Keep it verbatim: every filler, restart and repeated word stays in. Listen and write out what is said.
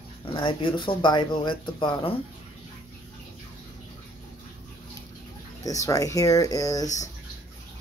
My beautiful Bible at the bottom. This right here is